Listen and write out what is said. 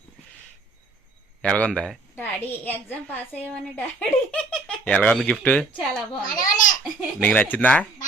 ఎలాగుందా? Daddy exam pass అయ్యావని daddy. ఎలాగుంది gift? చాలా బాగుంది. నీకు నచ్చిందా?